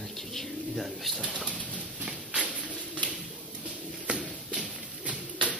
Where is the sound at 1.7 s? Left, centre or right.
Right.